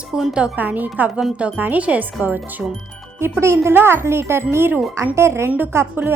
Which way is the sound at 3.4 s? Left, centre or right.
Right.